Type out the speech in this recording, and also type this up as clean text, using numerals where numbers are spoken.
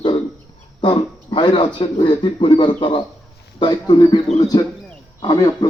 করেন, তার ভাইরা আছেন, ওই এতিম পরিবারে তারা দায়িত্ব নেবে বলেছেন। আমি আপনার।